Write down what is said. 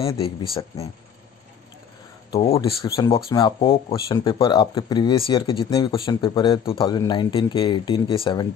हैं, देख भी सकते हैं। तो डिस्क्रिप्शन बॉक्स में आपको क्वेश्चन पेपर, आपके प्रीवियस ईयर के जितने भी क्वेश्चन पेपर है 2019 के, 18 के, 17।